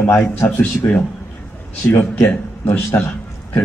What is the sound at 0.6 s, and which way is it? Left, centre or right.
A man's voice, centre.